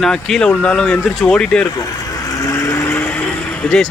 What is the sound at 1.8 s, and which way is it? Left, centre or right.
Vehicle, left.